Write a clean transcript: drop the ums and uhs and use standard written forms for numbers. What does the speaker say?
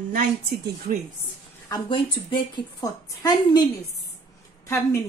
90 degrees. I'm going to bake it for 10 minutes. 10 minutes.